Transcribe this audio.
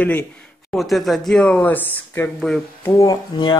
Вот это делалось как бы по